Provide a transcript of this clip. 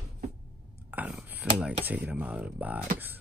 I don't feel like taking them out of the box.